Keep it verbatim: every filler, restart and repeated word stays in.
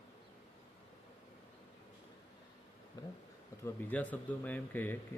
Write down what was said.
બરાબર? અથવા બીજા શબ્દોમાં એમ કહીએ કે.